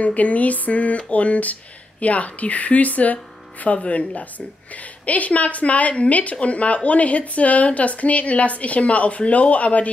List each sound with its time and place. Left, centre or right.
0.0 s a woman's voice: left